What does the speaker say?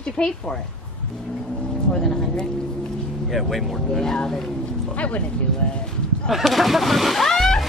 You pay for it? More than 100? Yeah, way more than that. Yeah, I wouldn't do it.